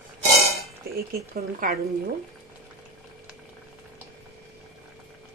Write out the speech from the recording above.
ते एक एक करून काढून घेऊ.